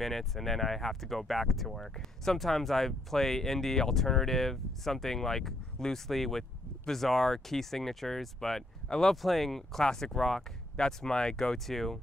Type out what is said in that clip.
Minutes and then I have to go back to work. Sometimes I play indie alternative, something like loosely with bizarre key signatures, but I love playing classic rock. That's my go-to.